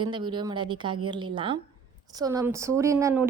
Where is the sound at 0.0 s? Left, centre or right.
Centre.